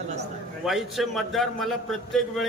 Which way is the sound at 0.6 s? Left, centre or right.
Centre.